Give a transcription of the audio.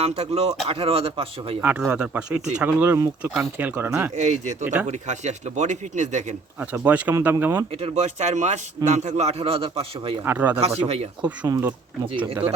দাম থাকলো 18,500 ভাইয়া। 18,500। একটু ছাগলগুলোর মুখ চোখ কান খেয়াল করে না। এই যে তোতাপুরি খাসি আসলো, বডি ফিটনেস দেখেন। আচ্ছা, বয়স কেমন, দাম কেমন? এটার বয়স 4 মাস, দাম থাকলো 18,500 ভাইয়া। 18,500। খাসি ভাইয়া। খুব সুন্দর মুখ চোখ দেখেন।